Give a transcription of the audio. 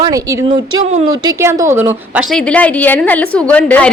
200-ഓ 300-ഓ ഒക്കെയാന്ന് തോന്നുന്നു. പക്ഷെ ഇതിൽ അരിയാനും നല്ല സുഖമുണ്ട്.